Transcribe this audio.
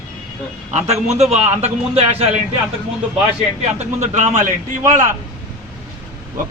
అంతకుముందు వేషాలు ఏంటి, అంతకుముందు భాష ఏంటి, అంతకుముందు డ్రామాలు ఏంటి? ఇవాళ.